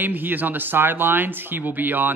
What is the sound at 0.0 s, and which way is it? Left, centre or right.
Speech, right.